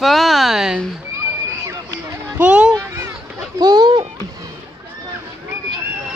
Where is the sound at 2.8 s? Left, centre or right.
Right.